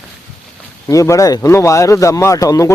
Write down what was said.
ഇനി ഇവിടെ ഒന്ന് വയറ് ദമ്മാട്ടോ, ഒന്നും.